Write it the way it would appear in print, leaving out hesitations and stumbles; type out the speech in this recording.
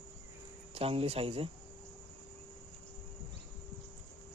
चांगली साईज आहे.